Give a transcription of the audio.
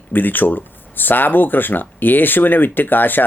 വിധിച്ചോളൂ. സാബു കൃഷ്ണ, യേശുവിനെ വിറ്റ് കാശാ.